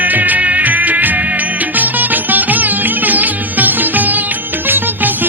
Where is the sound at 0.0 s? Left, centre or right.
Right.